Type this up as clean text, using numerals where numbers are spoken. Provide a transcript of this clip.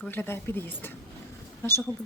Виглядає під'їзд нашого будинку.